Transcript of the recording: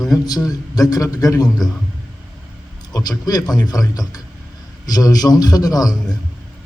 Dekret Göringa. Oczekuję, panie Freitag, że rząd federalny